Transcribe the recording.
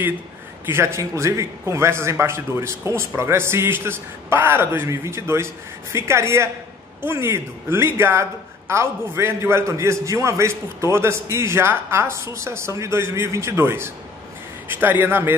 Que já tinha inclusive conversas em bastidores com os progressistas para 2022, ficaria unido, ligado ao governo de Wellington Dias de uma vez por todas e já à sucessão de 2022. Estaria na mesa.